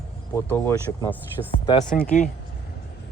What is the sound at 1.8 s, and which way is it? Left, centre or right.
Speech, left.